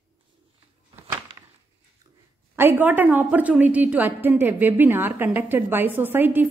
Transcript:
I got an opportunity to attend a webinar conducted by Society